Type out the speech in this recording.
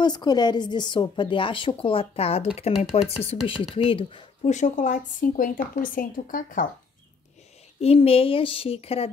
2 colheres de sopa de achocolatado, que também pode ser substituído por chocolate 50% cacau. E meia xícara